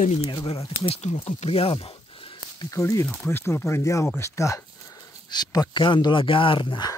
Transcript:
Miniero, guardate, questo lo copriamo, piccolino, questo lo prendiamo che sta spaccando la garna.